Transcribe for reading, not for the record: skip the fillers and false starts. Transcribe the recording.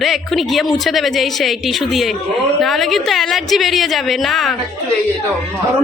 এক্ষুনি গিয়ে মুছে দেবে যেই সেই টিস্যু দিয়ে, নাহলে কিন্তু অ্যালার্জি বেরিয়ে যাবে না। এটা অন্য।